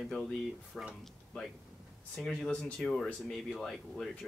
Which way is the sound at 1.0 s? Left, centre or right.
Centre.